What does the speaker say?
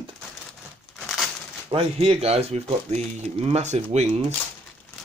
Right here, guys, we've got the massive wings.